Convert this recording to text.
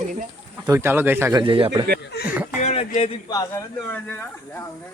તો ચાલો ગાઈસ, આગળ જઈએ આપણે.